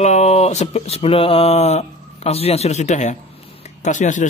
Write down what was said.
Kalau sebelum kasus yang sudah-sudah ya, kasus yang sudah.